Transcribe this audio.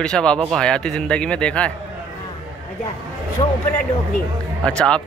शाह बाबा को हयाती ज़िंदगी में देखा है? अच्छा, सो ऊपर डोकरी। अच्छा, आप।